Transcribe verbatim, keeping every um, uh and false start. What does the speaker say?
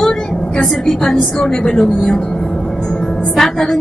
Che servì per nascondere quello mio. Stata.